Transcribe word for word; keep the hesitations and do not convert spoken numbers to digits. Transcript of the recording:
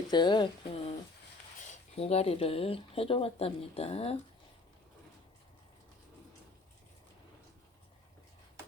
들 그 분갈이를 해줘봤답니다.